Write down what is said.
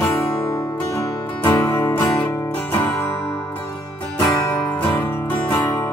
(no speech)